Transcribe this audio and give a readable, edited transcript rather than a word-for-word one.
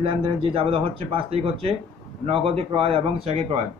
লেনদেনের যে জাবেদা হচ্ছে 5 তারিখ হচ্ছে নগদে ক্রয় এবং চেকে ক্রয়।